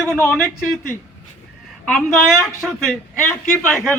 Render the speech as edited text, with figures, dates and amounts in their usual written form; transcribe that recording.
জীবনে অনেক স্মৃতি, আমরা একসাথে একই পায়খানা।